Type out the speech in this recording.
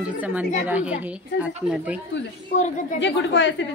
मंदिर आहे हे आतमध्ये. जे गुड बॉय असते.